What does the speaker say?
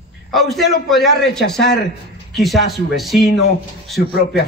A usted lo podría rechazar quizás su vecino, su propia.